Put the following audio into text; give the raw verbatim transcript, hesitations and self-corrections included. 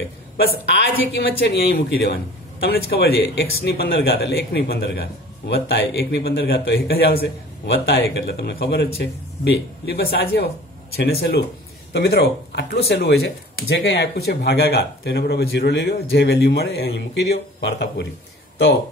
બસ આ જે કિંમત છે ને અહીં મૂકી દેવાની. તમને જ ખબર છે, એક્સ ની પંદર ઘાત એટલે એક ની પંદર ઘાત વત્તા એક, એક ની પંદર ઘાત તો એક જ આવશે, વત્તા એક એટલે તમને ખબર જ છે બે. એટલે બસ આ જે છે ને સહેલું. તો મિત્રો, આટલું સહેલું હોય છે. જે કંઈ આપ્યું છે ભાગાકાર, તો એના બરાબર જીરો લઈ લો, જે વેલ્યુ મળે એ અહીં મૂકી દો, વાર્તા પૂરી. તો.